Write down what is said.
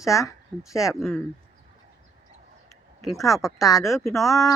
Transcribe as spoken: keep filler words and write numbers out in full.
ซะแซ่บอืม กินข้าวกับตาเด้อพี่น้อง